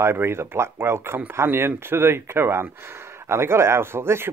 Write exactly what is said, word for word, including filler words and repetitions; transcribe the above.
Library, the Blackwell Companion to the Quran. And I got it out, I thought this should